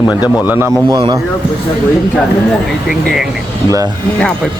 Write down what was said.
เหมือนจะหมดแล้วนะมะม่วงเนาะ ผมชอบมะม่วงไอ้แดงๆเนี่ย เหรอ น่าไป